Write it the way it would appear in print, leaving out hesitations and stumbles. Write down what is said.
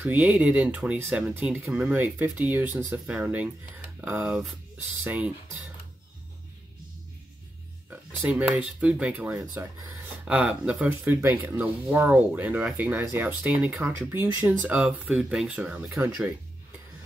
Created in 2017 to commemorate 50 years since the founding of St. Mary's Food Bank Alliance, sorry. The first food bank in the world, and to recognize the outstanding contributions of food banks around the country.